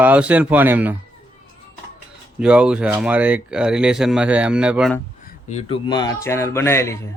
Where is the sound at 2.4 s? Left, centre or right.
Centre.